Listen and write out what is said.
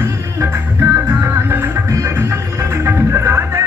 कहानी तेरी।